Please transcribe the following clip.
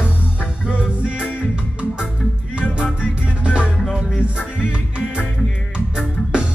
Proceed. Illmatic it no mislead.